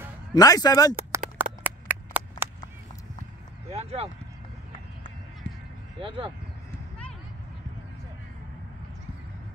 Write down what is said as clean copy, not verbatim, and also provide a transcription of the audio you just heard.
9-7. Leandro. Leandro.